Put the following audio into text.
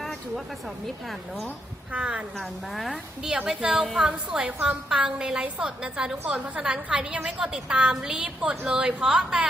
ถือว่ากระสอบนี้ผ่านเนาะ ผ่าน ผ่านมา เดี๋ยวไปเจอความสวยความปังในไลฟ์สดนะจ๊ะทุกคน เพราะฉะนั้นใครที่ยังไม่กดติดตามรีบกดเลย เพราะแต่